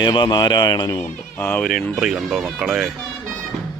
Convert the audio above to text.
ദേവനാരായണനുമുണ്ട്. ആ ഒരു എൻട്രി കണ്ടോ മക്കളെ.